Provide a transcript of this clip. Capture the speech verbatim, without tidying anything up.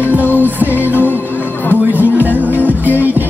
Lo se no boi hing lal ke.